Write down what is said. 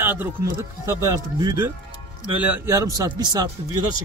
Bayağıdır okumadık. Kitap artık büyüdü. Böyle yarım saat, bir saatlik videolar.